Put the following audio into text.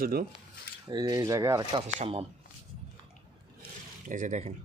শুধু এই যে এই জায়গায় আরেকটা আছে সাম্মাম, এই যে দেখেন।